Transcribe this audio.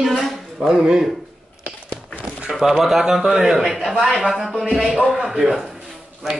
Né? Alumínio. Pra botar a cantoneira. Vai, vai a cantoneira aí. Ô, cantoneira. Vai.